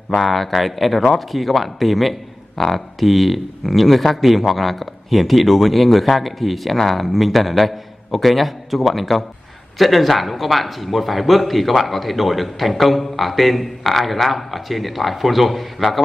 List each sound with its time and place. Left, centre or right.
0.2 s a man's voice: centre